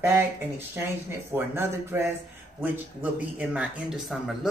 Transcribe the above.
Back and exchanging it for another dress, which will be in my end of summer look.